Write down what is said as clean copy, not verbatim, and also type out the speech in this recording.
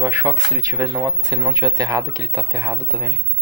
Choque se ele não tiver aterrado, que ele tá aterrado, tá vendo?